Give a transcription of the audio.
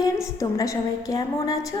Friends, তোমরা সবাই কেমন আছো?